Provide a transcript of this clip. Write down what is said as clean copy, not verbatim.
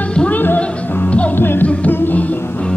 Critics, oh, it's a poop.